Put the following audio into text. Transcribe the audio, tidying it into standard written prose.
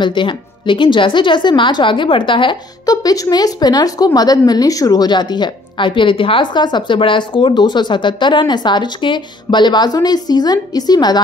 मिलते हैं, लेकिन जैसे जैसे मैच आगे बढ़ता है तो पिच में स्पिनर्स को मदद मिलनी शुरू हो जाती है। आईपीएल इतिहास का सबसे बड़ा स्कोर 277 रन SRH के बल्लेबाजों ने इस सीजन इसी मैदान।